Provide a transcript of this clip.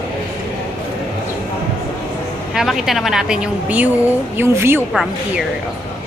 Kaya makita naman natin yung view from here.